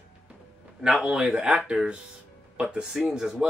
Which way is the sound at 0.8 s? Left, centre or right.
Centre.